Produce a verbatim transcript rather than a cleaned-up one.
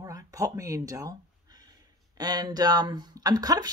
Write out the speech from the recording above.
All right, pop me in, doll. And um, I'm kind of